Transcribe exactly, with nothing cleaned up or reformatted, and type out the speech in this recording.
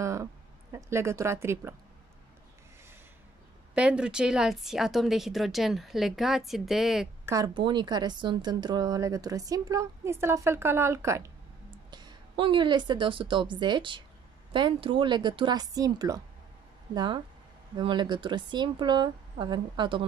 legătura triplă. Pentru ceilalți atomi de hidrogen legați de carbonii care sunt într-o legătură simplă, este la fel ca la alcani. Unghiul este de o sută optzeci pentru legătura simplă. Da? Avem o legătură simplă, avem atomul